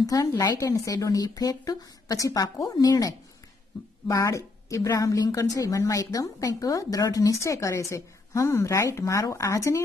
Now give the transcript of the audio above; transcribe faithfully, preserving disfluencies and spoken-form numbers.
મંથન, light and શેડોની effect પછી પાકો નિર્ણય. બાળ ઇબ્રાહિમ લિંકન છે એ મનમાં એકદમ કંઈક દ્રઢ નિશ્ચય કરે છે. હમ, રાઈટ, મારો આ જ.